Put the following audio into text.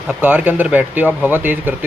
आप कार के अंदर बैठते हो, आप हवा तेज करते हो।